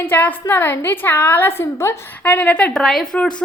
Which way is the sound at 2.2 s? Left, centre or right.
Centre.